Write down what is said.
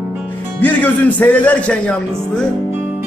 Bir gözüm seyrederken yalnızlığı.